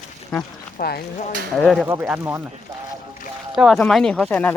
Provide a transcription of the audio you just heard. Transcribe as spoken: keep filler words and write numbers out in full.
ฮะ ฝ่ายนี่เขาเอา เออเดี๋ยวเขาไปอัดมอนน่ะแต่ว่าสมัยนี้เขาใช้นา